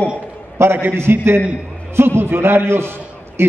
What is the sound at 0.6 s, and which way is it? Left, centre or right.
A man's voice, right.